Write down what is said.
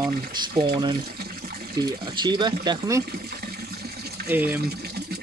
On spawning the Ochiba, definitely.